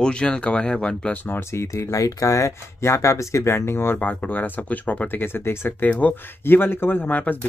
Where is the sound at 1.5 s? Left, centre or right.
Left.